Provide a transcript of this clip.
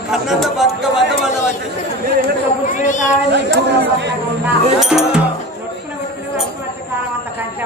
కన్నంత బక్క బక్క. కారం అంత కంట్లో.